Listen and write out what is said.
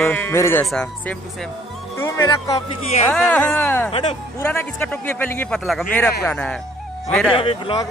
मेरे जैसा same to same. तू मेरा कॉपी किया है। पुराना किसका टोपी है पहले ये पता लगा, मेरा पुराना है, मेरा। अभी ब्लॉग।